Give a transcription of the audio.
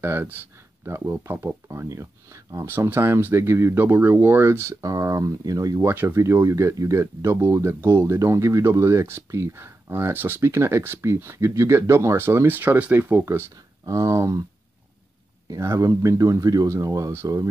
ads that will pop up on you. Sometimes they give you double rewards. You know, you watch a video, you get double the gold. They don't give you double the XP. All right. So speaking of XP, you get double more. So let me try to stay focused. I haven't been doing videos in a while, so let